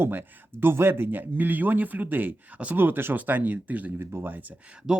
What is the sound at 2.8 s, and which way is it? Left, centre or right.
Speech, right.